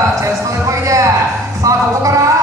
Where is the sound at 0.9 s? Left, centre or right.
Right.